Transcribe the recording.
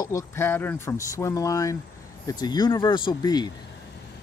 Outlook pattern from Swimline. It's a universal bead.